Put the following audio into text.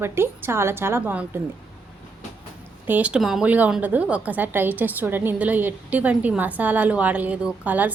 కాబట్టి చాలా చాలా బాగుంటుంది. టేస్ట్ మామూలుగా ఉండదు. ఒక్కసారి ట్రై చేసి చూడండి. ఇందులో ఎటువంటి మసాలాలు వాడలేదు, కలర్స్.